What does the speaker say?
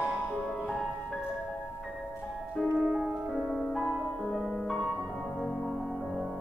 (no speech)